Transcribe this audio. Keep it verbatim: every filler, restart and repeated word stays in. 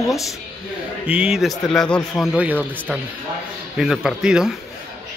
Y de este lado al fondo, ya donde están viendo el partido.